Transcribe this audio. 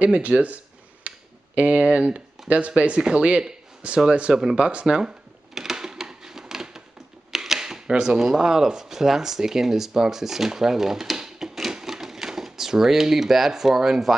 images, and that's basically it. So let's open the box now. There's a lot of plastic in this box, it's incredible. It's really bad for our environment.